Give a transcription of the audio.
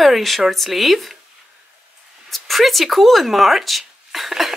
Very short sleeve. It's pretty cool in March.